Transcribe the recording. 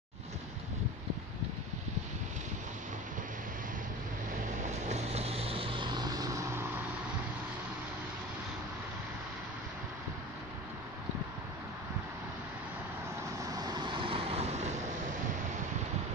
(no speech)